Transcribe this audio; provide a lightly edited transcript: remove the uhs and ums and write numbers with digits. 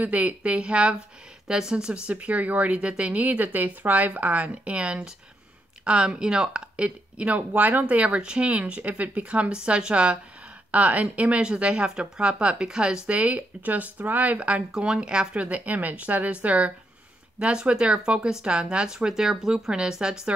They have that sense of superiority that they need, that they thrive on. And, you know, why don't they ever change if it becomes such an image that they have to prop up? Because they just thrive on going after the image. That's what they're focused on. That's what their blueprint is. That's their